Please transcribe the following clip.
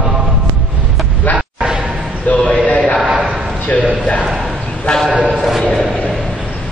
และ โดยได้รับเชิญจากราชวงศ์ซาอุดิอาระเบีย